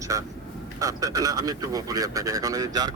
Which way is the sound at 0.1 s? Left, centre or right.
Centre.